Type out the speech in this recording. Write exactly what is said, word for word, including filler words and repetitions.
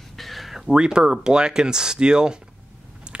Reaper Blackened Steel.